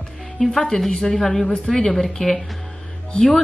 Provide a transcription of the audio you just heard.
Infatti ho deciso di farvi questo video perché gli